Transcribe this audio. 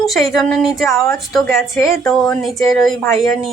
সেই জন্য নিচে আওয়াজ তো গেছে। তো নিচের ওই ভাইয়া নিয়ে।